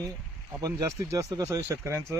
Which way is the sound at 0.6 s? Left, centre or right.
Right.